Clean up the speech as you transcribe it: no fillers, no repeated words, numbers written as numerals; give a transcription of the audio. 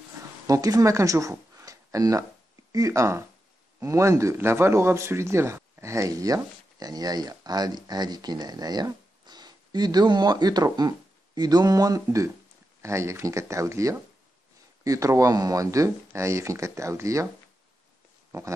Donc كيف ما كنشوفوا ان U1 moins 2، la valeur absolue ديالها ها هي، يعني ها هي هادي كاينه هنايا. U2 moins U3، U2 moins 2 ها هي فين كتعاود ليا. U3 moins 2 ها هي فين كتعاود ليا. Donc.